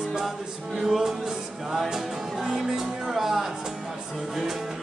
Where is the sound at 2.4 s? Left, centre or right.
Centre.